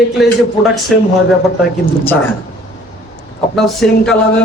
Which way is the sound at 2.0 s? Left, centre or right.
Centre.